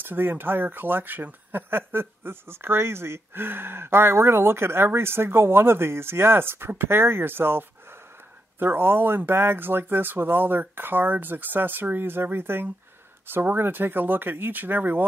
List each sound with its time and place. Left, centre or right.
0.0 s speech: right